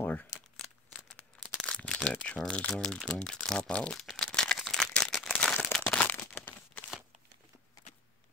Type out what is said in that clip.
Is that Charizard going to pop out?